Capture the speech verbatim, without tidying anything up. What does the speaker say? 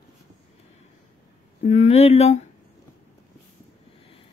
Melon.